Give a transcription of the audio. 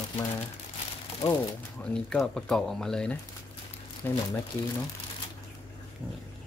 ออกมา โอ้ อันนี้ก็ประกอบออกมาเลยนะ ไม่เหมือนเมื่อกี้เนาะ